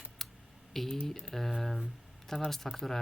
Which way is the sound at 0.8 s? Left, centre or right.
Centre.